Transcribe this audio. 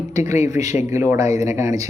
Crayfish egg ലോഡായതിനെ കാണിച്ച്.